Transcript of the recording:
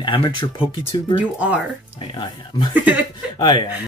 Amateur PokeTuber? You are. I am. I am.